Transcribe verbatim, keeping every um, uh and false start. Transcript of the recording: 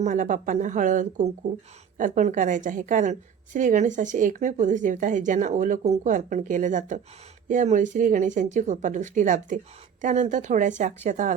तुम्हाला बाप्पांना हळद कुंकू अर्पण करायचं आहे, कारण श्री गणेश असे एकमेव पुरुष देवता आहेत ज्यांना ओलं कुंकू अर्पण केलं जातं. यामुळे श्री गणेशांची कृपादृष्टी लाभते. त्यानंतर थोड्याशा अक्षता.